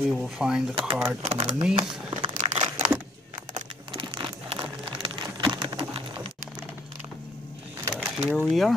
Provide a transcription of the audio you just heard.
We will find the card underneath. But here we are.